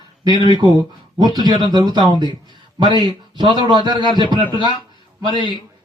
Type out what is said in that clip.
నేను మీకు గుర్తు చేయడం జరుగుతూ ఉంది. మరి సోదరుడు అజర్ గారు చెప్పినట్టుగా మరి.